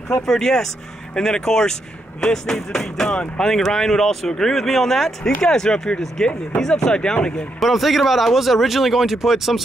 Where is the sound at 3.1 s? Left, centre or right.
Left.